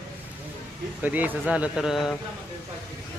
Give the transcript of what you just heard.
कधी यायचं झालं तर.